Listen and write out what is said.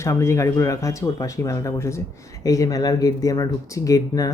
সামনে যে গাড়িগুলো রাখা আছে ওর পাশেই মেলাটা বসেছে। এই যে মেলার গেট দিয়ে আমরা ঢুকছি, গেট না।